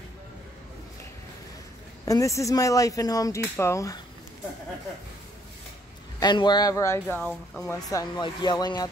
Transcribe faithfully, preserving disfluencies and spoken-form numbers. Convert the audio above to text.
And this is my life in Home Depot. And wherever I go, unless I'm like yelling at